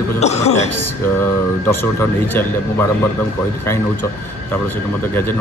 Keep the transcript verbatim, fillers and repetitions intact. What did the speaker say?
ପର୍ଯ୍ୟନ୍ତ ଟ୍ୟାକ୍ସ ଦର୍ଶକଠାରୁ ନେଇ ଚାଲିଲେ। ମୁଁ ବାରମ୍ବାର ତାଙ୍କୁ କହିଲି, କାହିଁ ନେଉଛ? ତାପରେ ସେଠି ମୋତେ ଗ୍ୟାଜେଟ୍।